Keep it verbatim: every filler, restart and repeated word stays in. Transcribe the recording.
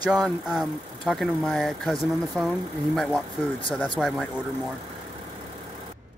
John, um, I'm talking to my cousin on the phone, and he might want food, so that's why I might order more.